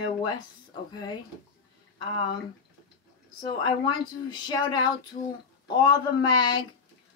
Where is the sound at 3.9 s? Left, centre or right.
Centre.